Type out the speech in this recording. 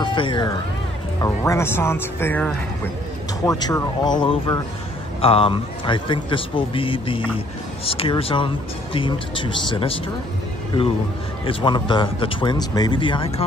Fair, a Renaissance fair with torture all over. I think this will be the scare zone themed to Sinister, who is one of the twins, maybe the icon.